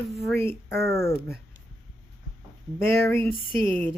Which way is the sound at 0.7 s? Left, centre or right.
Right.